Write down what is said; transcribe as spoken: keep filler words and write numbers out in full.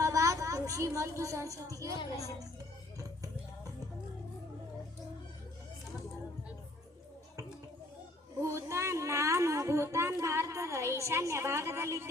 ಕೃಷಿ ಮತ್ತು ಸಂಸ್ಕೃತಿಗೆ ಪ್ರಸಿದ್ಧಿ. ಭೂತಾನ್. ನಾನು ಭೂತಾನ್ ಭಾರತದ ಈಶಾನ್ಯ ಭಾಗದಲ್ಲಿದೆ.